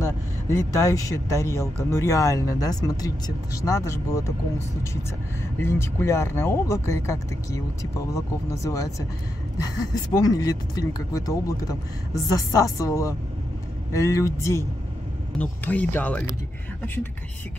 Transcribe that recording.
Летающая тарелка. Ну реально, да, смотрите, это ж надо же было такому случиться. Лентикулярное облако, или как такие вот типа облаков называются. Вспомнили этот фильм, как в это облако там засасывало людей. Ну, поедало людей. В общем, такая фигня.